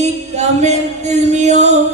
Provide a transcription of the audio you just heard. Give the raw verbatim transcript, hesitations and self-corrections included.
Únicamente es mío.